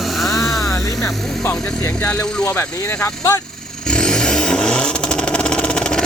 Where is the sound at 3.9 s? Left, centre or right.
Centre.